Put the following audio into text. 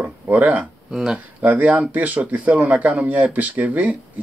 Ωραία. Ναι. Δηλαδή, αν πεις ότι θέλω να κάνω μια επισκευή.